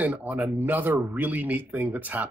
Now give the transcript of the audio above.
On another really neat thing that's happening.